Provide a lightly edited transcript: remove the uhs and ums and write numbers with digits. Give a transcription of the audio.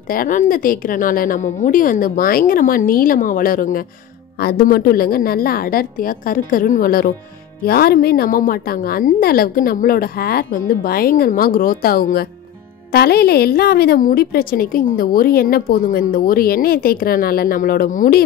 தொடர்ந்து தேய்க்கிறனால நம்ம முடி வந்து பயங்கரமாக நீளமாக வளருங்க. அது மட்டும் இல்லைங்க, நல்லா அடர்த்தியாக கருக்கருன்னு வளரும். யாருமே நம்ப மாட்டாங்க, அந்த அளவுக்கு நம்மளோட ஹேர் வந்து பயங்கரமாக க்ரோத் ஆகுங்க. தலையில் எல்லா வித முடி பிரச்சனைக்கும் இந்த ஒரு எண்ணெய் போதுங்க. இந்த ஒரு எண்ணெயை தேய்க்கிறனால நம்மளோட முடி